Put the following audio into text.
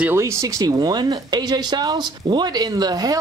Elite 61 AJ Styles? What in the hell?